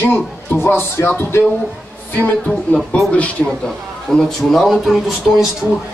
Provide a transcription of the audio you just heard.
Това свято дело в името на българщината, на националното ни достойнство.